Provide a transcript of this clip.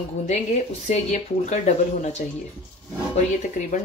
गूंदेंगे उससे ये फूल कर डबल होना चाहिए और ये तकरीबन।